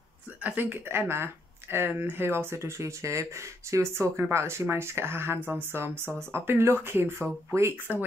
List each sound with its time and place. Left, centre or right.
0.4 s speech: right
7.5 s speech: right